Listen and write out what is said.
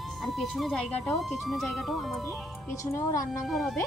আর পেছনে জায়গাটাও আমাদের পেছনেও রান্নাঘর হবে।